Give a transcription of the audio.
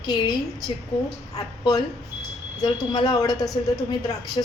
केळी, चिकू, ॲपल, जर तुम्हाला आवडत असेल तर तुम्ही द्राक्ष.